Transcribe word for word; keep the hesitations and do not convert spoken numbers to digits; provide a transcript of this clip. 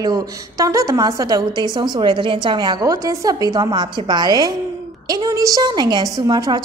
လို့တောင်တက်သမားဆယ့်တစ်ဦးသေဆုံးဆိုတဲ့သတင်းအကြောင်းအရာကိုတင်ဆက်ပေးသွားမှာဖြစ်ပါတယ်။အင်ဒိုနီးရှားနိုင်ငံဆူမာထရာ။